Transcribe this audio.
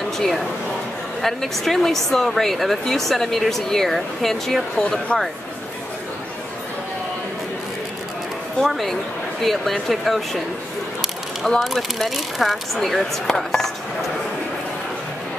Pangaea. At an extremely slow rate of a few centimeters a year, Pangaea pulled apart, forming the Atlantic Ocean, along with many cracks in the Earth's crust.